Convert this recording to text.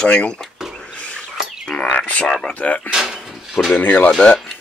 Tangled. Alright, sorry about that. Put it in here like that.